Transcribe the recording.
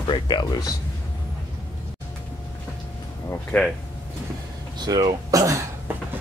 Break that loose. Okay, so.